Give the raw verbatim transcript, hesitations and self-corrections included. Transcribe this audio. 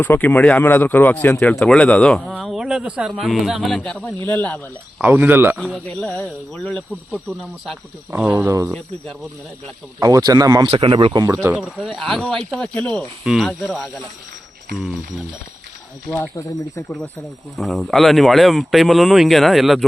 ಶೋಕಿ ಮಾಡಿ ಆಮೇಲೆ ಆದ್ರೂ ಕರು ಹಾಕ್ಸಿ ಅಂತ ಹೇಳ್ತಾರೆ, ಒಳ್ಳೇದ ಅದು? ಆ, ಒಳ್ಳೇದು ಸರ್, ಮಾಡ್ಬೋದು. ಆಮೇಲೆ ಗರ್ಭ ನಿಲ್ಲಲ್ಲ ಆಮೇಲೆ. ಅವಾಗ ನಿಲ್ಲಲ್ಲ. ಇವಾಗ ಎಲ್ಲ ಒಳ್ಳೊಳ್ಳೆ ಫುಡ್ ಕೊಟ್ಟು ನಮ್ಮ ಸಾಕ್ಬಿಟ್ಟಿರ್ತೀವಿ. ಹೌದೌದು. ಗರ್ಭದ ಮೇಲೆ ಬೆಳಕಬಿಟ್ಟು ಅವಾಗ ಚೆನ್ನಾಗಿ ಮಾಂಸ ಕಂಡ ಬೆಳ್ಕೊಂಡ್ಬಿಡ್ತವೆ. ಬರ್ತದೆ. ಆಗ ಆಯ್ತವ ಕೆಲವು, ಆಗದರು ಆಗಲ್ಲ ಸರ್. ಹ್ಮ್ ಹ್ಮ್ ಅವಕ್ಕೂ ಆಸ್ಪತ್ರೆ ಮೆಡಿಸಿನ್ ಕೊಡ್ಬೇಕು ಸರ್ ಅವಕ್ಕೂ. ಹೌದು. ಅಲ್ಲ, ನೀವು ಹಳೆ ಟೈಮಲ್ಲೂ ಹಿಂಗೇನಾ ಎಲ್ಲ?